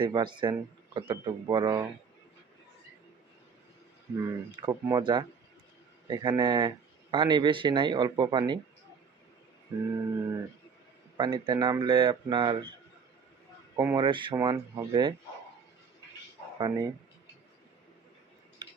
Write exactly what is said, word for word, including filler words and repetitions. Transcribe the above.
পারছেন কতটুক বড়। হুম, খুব মজা। এখানে পানি বেশি নাই, অল্প পানি। পানিতে নামলে আপনার কোমরের সমান হবে পানি।